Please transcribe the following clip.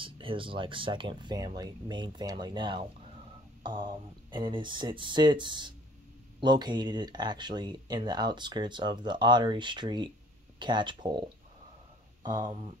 His like second family, main family now. And it sits located actually in the outskirts of the Ottery Street Catchpole.